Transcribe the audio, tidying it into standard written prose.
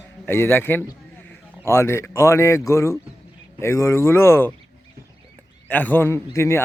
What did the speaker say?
এই যে দেখেন অনেক অনেক গরু, এই গরুগুলো এখন তিনি।